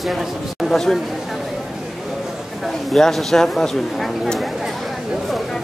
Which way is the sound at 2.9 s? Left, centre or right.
Centre.